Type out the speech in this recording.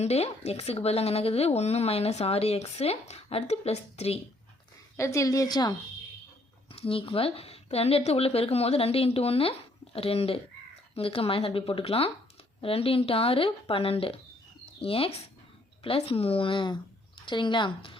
ரெண்டு எக்ஸுக்கு பதிலாக என்ன இருக்குது? 1 மைனஸ் 6 எக்ஸு, அடுத்து ப்ளஸ் 3. அடுத்து எழுதியாச்சா? ஈக்குவல். இப்போ ரெண்டு எடுத்து உள்ளே பெருக்கும் போது 2 இன்ட்டு 1 2. இங்கே இருக்க மைனஸ் அப்படி போட்டுக்கலாம். 2 into 6 12, X plus 3. சரிங்களா?